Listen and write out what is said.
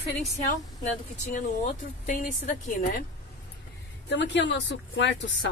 Diferencial, né, do que tinha no outro, tem nesse daqui, né? Então aqui é o nosso quarto